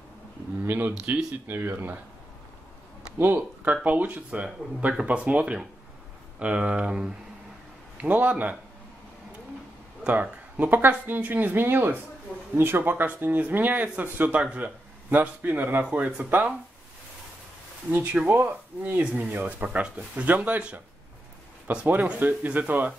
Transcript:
Минут 10, наверное. Ну, как получится, так и посмотрим. Ну ладно. Так, ну пока что ничего не изменилось. Ничего пока что не изменяется. Все так же. Наш спиннер находится там. Ничего не изменилось пока что. Ждем дальше. Посмотрим, что из этого.